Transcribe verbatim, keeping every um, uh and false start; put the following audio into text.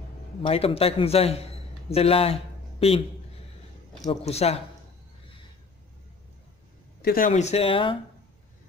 Máy cầm tay không dây, dây lai, pin và củ sạc. Tiếp theo mình sẽ.